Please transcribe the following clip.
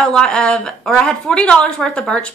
A lot of, or I had $40 worth of Birch